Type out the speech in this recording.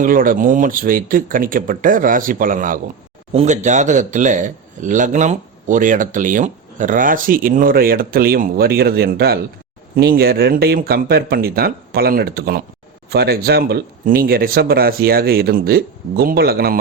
கிரகங்களோட moments வைத்து கணிக்கப்பட்ட ராசி பலனாகும். உங்கள் ஜாதகத்தில் லக்னம் ஒரு இடத்துலையும் ராசி இன்னொரு இடத்துலையும் வருகிறது என்றால் நீங்கள் ரெண்டையும் கம்பேர் பண்ணி தான் பலன் எடுத்துக்கணும். ஃபார் எக்ஸாம்பிள், நீங்கள் ரிஷப ராசியாக இருந்து கும்ப லக்னமாக